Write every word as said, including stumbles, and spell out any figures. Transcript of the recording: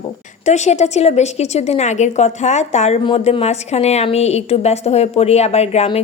তো সেটা ছিল বেশ কিছুদিন আগের কথা। তার মধ্যে মাঝখানে আমি একটু ব্যস্ত হয়ে পড়ি, আবার গ্রামে।